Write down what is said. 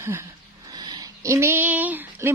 Ini